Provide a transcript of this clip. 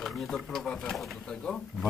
Nie doprowadza to do tego?